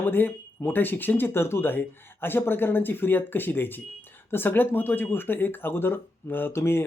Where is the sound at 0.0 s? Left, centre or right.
Left.